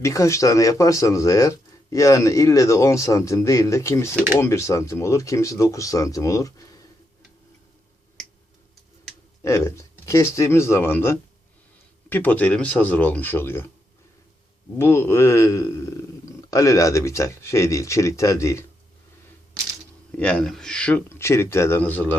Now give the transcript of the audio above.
Birkaç tane yaparsanız eğer, yani ille de 10 santim değil de kimisi 11 santim olur, kimisi 9 santim olur. Evet, kestiğimiz zaman da pipo telimiz hazır olmuş oluyor. Bu alelade bir tel, şey değil, çelik tel değil. Yani şu çelik telden hazırlanan.